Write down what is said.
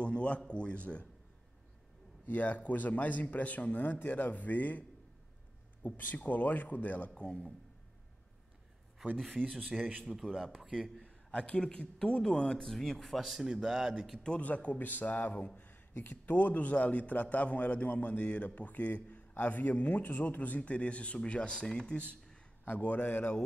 Tornou a coisa. E a coisa mais impressionante era ver o psicológico dela, como foi difícil se reestruturar, porque aquilo que tudo antes vinha com facilidade, que todos a cobiçavam e que todos ali tratavam ela de uma maneira, porque havia muitos outros interesses subjacentes, agora era